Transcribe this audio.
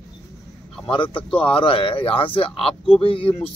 हमारे तक तो आ रहा है, यहाँ से आपको भी ये।